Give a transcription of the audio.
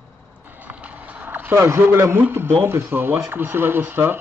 Para jogo ele é muito bom, pessoal. Eu acho que você vai gostar.